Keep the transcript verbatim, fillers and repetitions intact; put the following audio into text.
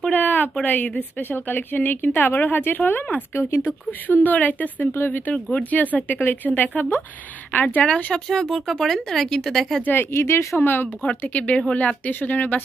আপুরা আপুরা Eid special collection নিয়ে কিন্তু আবারও হাজির হলাম। আজকেও কিন্তু খুব সুন্দর একটা সিম্পলের ভিতর গর্জিয়াস একটা কালেকশন দেখাবো। আর যারা সবসময় বোরকা পরেন তারা কিন্তু দেখা যায় ঈদের সময় ঘর থেকে বের হলে আত্মীয় স্বজনের বাসায়।